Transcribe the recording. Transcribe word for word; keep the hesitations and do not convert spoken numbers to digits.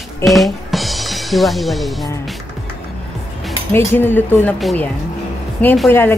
Eh, hiwa-hiwalay na. Medyo naluto na po yan. Ngayon po ilalagay